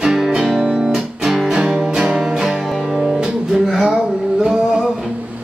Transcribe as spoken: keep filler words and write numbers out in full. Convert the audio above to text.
You've been howling love.